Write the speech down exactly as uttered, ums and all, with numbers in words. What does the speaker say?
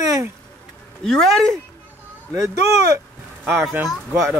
You ready? Let's do it. All right, fam. Go out there.